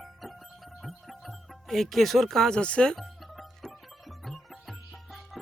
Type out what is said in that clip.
এই কেঁচোর কাজ হচ্ছে।